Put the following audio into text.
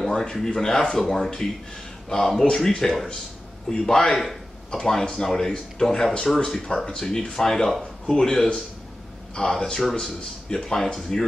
Warranty, or even after the warranty, most retailers, where you buy appliances nowadays, don't have a service department, so you need to find out who it is that services the appliances in your